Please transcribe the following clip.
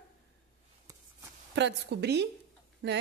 para descobrir, né?